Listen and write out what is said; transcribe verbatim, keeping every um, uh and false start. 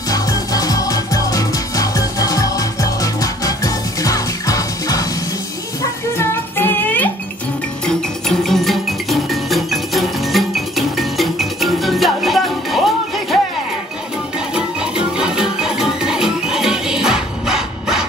小さくなって。だんだん大きく。